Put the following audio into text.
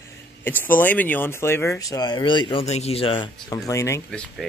It's filet mignon flavor, so I really don't think he's complaining.